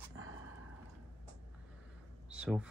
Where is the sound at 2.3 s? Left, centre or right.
Centre.